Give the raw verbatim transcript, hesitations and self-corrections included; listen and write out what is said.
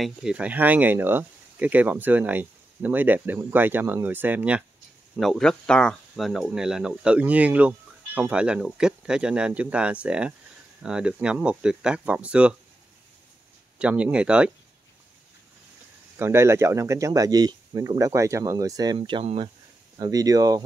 Thì phải hai ngày nữa cái cây vọng xưa này nó mới đẹp để mình quay cho mọi người xem nha. Nụ rất to và nụ này là nụ tự nhiên luôn, không phải là nụ kích. Thế cho nên chúng ta sẽ được ngắm một tuyệt tác vọng xưa trong những ngày tới. Còn đây là chậu năm cánh trắng bà gì, mình cũng đã quay cho mọi người xem trong video.